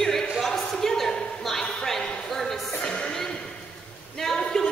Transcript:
Spirit brought us together, my friend Ernest Sieperman. Now, if you'll